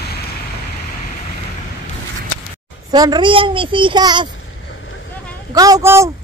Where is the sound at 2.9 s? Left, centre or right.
Centre.